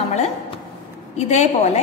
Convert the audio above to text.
നമ്മൾ ഇതേപോലെ.